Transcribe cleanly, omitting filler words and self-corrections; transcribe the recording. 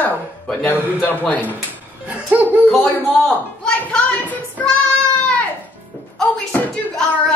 But never pooped on a plane. Call your mom. Like, comment, subscribe. Oh, we should do our.